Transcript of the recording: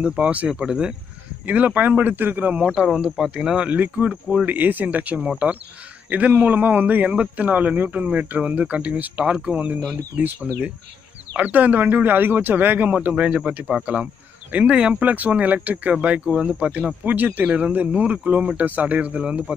வந்து பவர் செய்யப்படுது. இதில் பயன்படுத்தியிருக்கிற மோட்டார் வந்து பார்த்தீங்கன்னா liquid cooled AC induction motor. இதன் மூலமாக வந்து 84 நியூட்டன் மீட்டர் வந்து கண்டினியூஸ் டார்க்கும் வந்து இந்த வண்டி ப்ரொடியூஸ் பண்ணுது. அடுத்த இந்த வண்டியுடைய அதிகபட்ச வேகம் மற்றும் ரேஞ்சை பற்றி பார்க்கலாம். இந்த எம்ப்ளெக்ஸ் 1 எலக்ட்ரிக் பைக் வந்து பார்த்தீங்கன்னா 0-லிருந்து 100 கிலோமீட்டர்ஸ் அடையிறதுல வந்து.